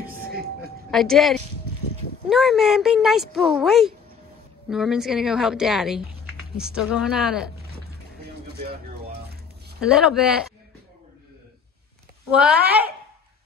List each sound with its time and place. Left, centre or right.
0.6 s speech: centre
8.5 s a sound: right
9.8 s speech: centre
12.3 s speech: centre